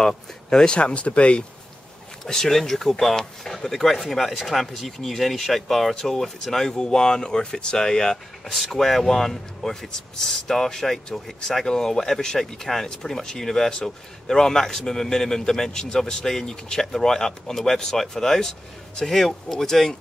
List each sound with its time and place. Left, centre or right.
0.0 s speech: centre
0.7 s speech: left
2.2 s speech: centre
8.7 s speech: centre